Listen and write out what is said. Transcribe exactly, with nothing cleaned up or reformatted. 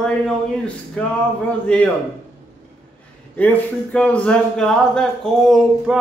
Não escrava dele. E fica zangada com o.